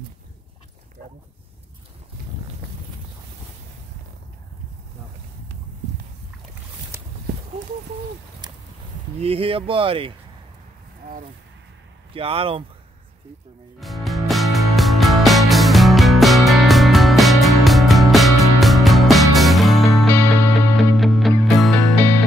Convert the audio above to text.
Yeah, buddy. Got him. Got him. Keeper, maybe.